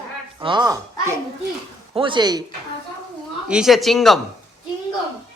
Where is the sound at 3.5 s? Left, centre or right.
Centre.